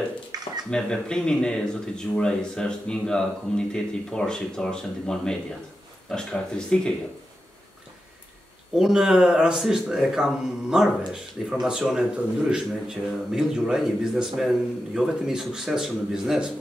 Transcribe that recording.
Me veprimin e zotit Gjuraj, se është një nga komuniteti i parë shqiptar që ndihmon mediat. Është karakteristike kjo. Unë rastësisht e kam marrë vesh informacione të ndryshme që Mëhill Gjuraj, një biznesmen jo vetëm i suksesshëm në biznes,